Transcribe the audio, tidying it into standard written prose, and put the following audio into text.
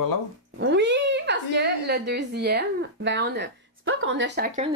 L'autre? Oui, parce que le deuxième, ben on a. C'est pas qu'on a chacun.